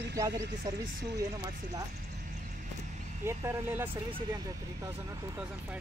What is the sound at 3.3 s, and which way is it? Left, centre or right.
Speech, centre.